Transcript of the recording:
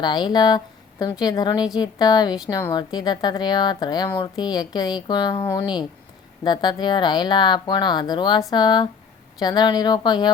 राहील तुमचे धरुणी चित्त. विष्णुमूर्ती दत्तात्रेय त्रयमूर्ती एक होऊनी दत्तात्रेय राहिला आपण. दुर्वास चंद्र निरोप घेऊन.